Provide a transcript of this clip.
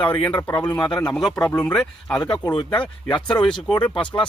ಅವ್ರಿಗೆ ಏನಾರ ಪ್ರಾಬ್ಲಮ್ ಆದ್ರೆ ನಮಗ ಪ್ರಾಬ್ಲಮ್ ರೀ. ಅದಕ್ಕೆ ಕೊಡುವ ಎಚ್ಚರ ವಹಿಸಿ ಕೊಡ್ರಿ, ಫಸ್ಟ್ ಕ್ಲಾಸ್.